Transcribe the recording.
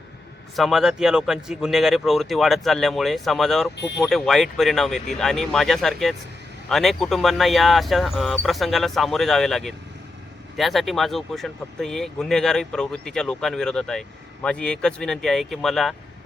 समाजात या लोकांची गुन्हेगारी प्रवृत्ती वाढत चालल्यामुळे समाजावर खूप मोठे वाईट परिणाम येतील आणि माझ्यासारखेच अनेक कुटुंबांना या अशा प्रसंगाला सामोरे जावे लागेल. त्यासाठी माझं उपोषण फक्त हे गुन्हेगारी प्रवृत्तीच्या लोकांविरोधात आहे. माझी एकच विनंती आहे की मला